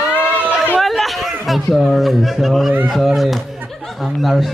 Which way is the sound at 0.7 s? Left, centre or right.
Centre.